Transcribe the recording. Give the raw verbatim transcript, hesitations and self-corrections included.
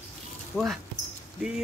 Wah, dia.